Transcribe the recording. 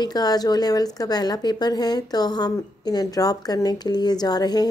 का जो लेवल्स का पहला पेपर है, तो हम इन्हें ड्रॉप करने के लिए जा रहे हैं।